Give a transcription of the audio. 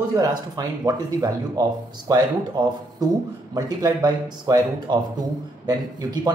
Suppose you are asked to find what is the value of square root of 2 multiplied by square root of 2, then you keep on